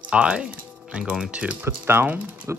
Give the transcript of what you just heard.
I am going to put down